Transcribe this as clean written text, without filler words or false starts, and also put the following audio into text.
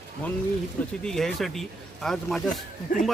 म्हणून मी ही प्रचिती घ्यायसाठी आज माझ्या कुटुंबात.